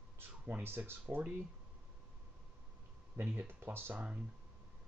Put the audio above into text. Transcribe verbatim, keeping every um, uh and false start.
twenty-six forty. Then you hit the plus sign.